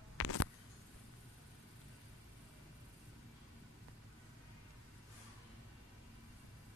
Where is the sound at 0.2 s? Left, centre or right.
Left.